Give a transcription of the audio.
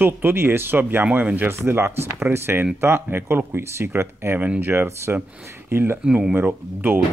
Sotto di esso abbiamo Avengers Deluxe presenta, eccolo qui, Secret Avengers, il numero 12.